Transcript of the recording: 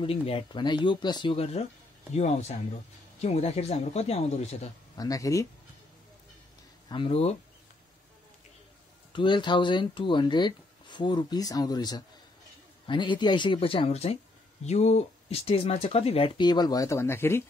Including VAT भन्दा यो plus यो गरेर यो आउँछ हाम्रो। त्यो हुँदाखेरि चाहिँ हाम्रो कति आउँदो रहेछ त भन्दाखेरि हाम्रो 12,204 रुपिस आउँदो रहेछ, होइन? यति आइसकेपछि हाम्रो चाहिँ यो स्टेजमा चाहिँ कति भ्याट पेएबल भयो त भन्दाखेरि।